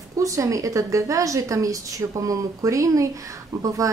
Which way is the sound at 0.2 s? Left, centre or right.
Right.